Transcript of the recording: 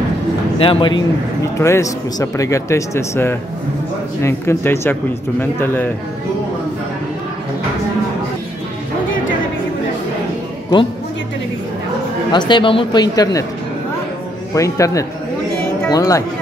Nea Mărin Mitroescu se pregătește să ne încânte aici cu instrumentele. Unde e televiziunea? Cum? Unde e televiziunea? Asta e mai mult pe internet. Pe internet. Unde e Online.